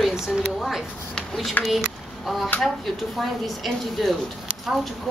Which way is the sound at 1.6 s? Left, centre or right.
Left.